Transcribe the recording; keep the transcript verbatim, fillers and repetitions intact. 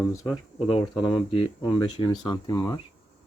Var. O da ortalama bir on beş yirmi santim var.